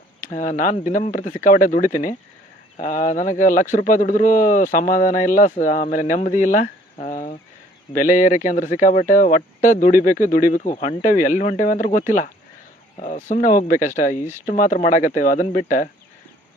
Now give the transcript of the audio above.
ನಾನು ದಿನಂಪ್ರತಿ ಸಿಕ್ಕಾಪಟ್ಟೆ ದುಡಿತೀನಿ. ನನಗೆ ಲಕ್ಷ ರೂಪಾಯಿ ದುಡಿದ್ರೂ ಸಮಾಧಾನ ಇಲ್ಲ, ಆಮೇಲೆ ನೆಮ್ಮದಿ ಇಲ್ಲ. ಬೆಲೆ ಏರಿಕೆ ಅಂದ್ರೆ ಸಿಕ್ಕಾಪಟ್ಟೆ. ಒಟ್ಟು ದುಡಿಬೇಕು ದುಡಿಬೇಕು, ಹೊಂಟೇವಿ, ಎಲ್ಲಿ ಹೊಂಟೇವಿ ಅಂದ್ರೆ ಗೊತ್ತಿಲ್ಲ, ಸುಮ್ಮನೆ ಹೋಗ್ಬೇಕಷ್ಟೇ. ಇಷ್ಟು ಮಾತ್ರ ಮಾಡಾಕತ್ತೇವೆ. ಅದನ್ನು ಬಿಟ್ಟು.